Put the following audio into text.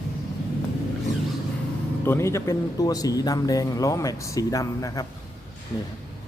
ตัวนี้จะเป็นตัวสีดำแดงล้อแม็กสีดำนะครับ นี่ครับ